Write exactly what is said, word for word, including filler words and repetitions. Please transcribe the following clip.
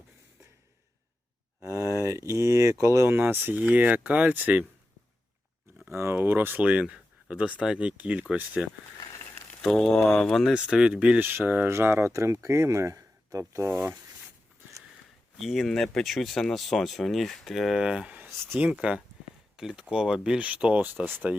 Е, І коли у нас є кальцій е, у рослин в достатній кількості, то вони стають більш е, жаротримкими, тобто і не печуться на сонці. У них е, стінка кліткова більш товста стає.